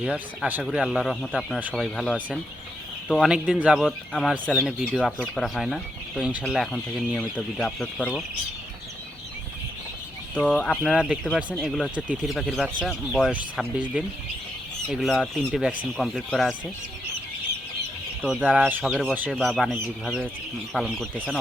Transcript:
Viewers, আশা করি আল্লাহর রহমতে আপনারা সবাই ভালো আছেন। তো অনেক দিন যাবৎ আমার চ্যানেলে ভিডিও আপলোড করা হয় না, তো ইনশাল্লাহ এখন থেকে নিয়মিত ভিডিও আপলোড করব। তো আপনারা দেখতে পাচ্ছেন এগুলো হচ্ছে তিথির পাখির বাচ্চা, বয়স 26 দিন। এগুলো 3টে ভ্যাকসিন কমপ্লিট করা আছে। তো যারা শখের বসে বা বাণিজ্যিকভাবে পালন করতে চান।